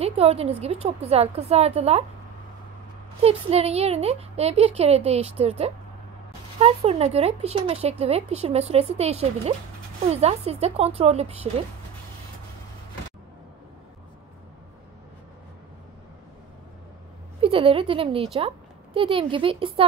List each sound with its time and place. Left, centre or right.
0.0 s speech: right
3.2 s speech: right
17.4 s speech: right